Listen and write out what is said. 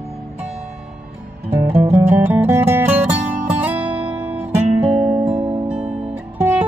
(no speech)